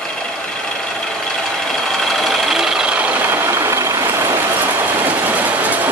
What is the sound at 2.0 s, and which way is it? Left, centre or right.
Sewing machine, centre.